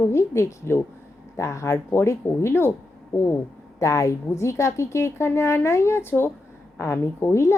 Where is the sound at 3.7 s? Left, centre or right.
Left.